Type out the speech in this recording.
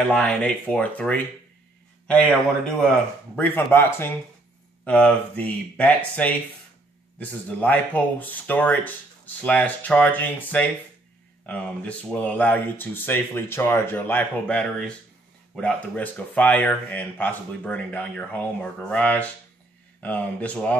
Lion 843. Hey, I want to do a brief unboxing of the BattSafe. This is the LiPo storage slash charging safe. This will allow you to safely charge your LiPo batteries without the risk of fire and possibly burning down your home or garage. This will